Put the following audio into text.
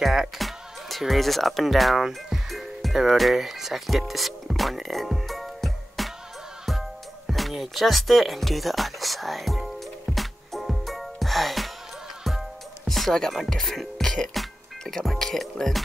Jack to raise this up and down the rotor so I can get this one in. And you adjust it and do the other side. So I got my different kit. I got my kit lens.